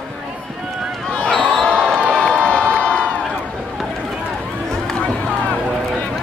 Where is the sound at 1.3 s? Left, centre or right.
Centre.